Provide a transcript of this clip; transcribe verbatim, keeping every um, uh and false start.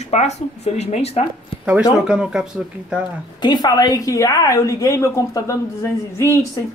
Espaço, infelizmente, tá? Então, Talvez trocando o cápsula aqui, tá? Quem fala aí que, ah, eu liguei meu computador no duzentos e vinte,